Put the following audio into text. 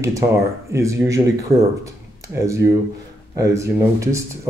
Guitar is usually curved, as you noticed.